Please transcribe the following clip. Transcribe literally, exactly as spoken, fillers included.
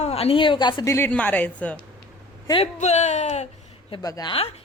आणि हे बघा, असं डिलीट मारायचं. हे बघ, हे बघा.